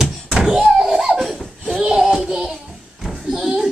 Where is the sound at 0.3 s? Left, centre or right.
Centre.